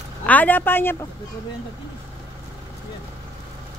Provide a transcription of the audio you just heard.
Ada apanya, Pak? Iya.